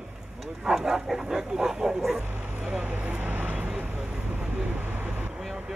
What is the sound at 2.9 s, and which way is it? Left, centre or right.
Vehicle, right.